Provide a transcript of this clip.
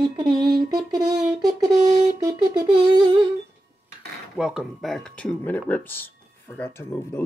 Welcome back to Minute Rips. Forgot to move those.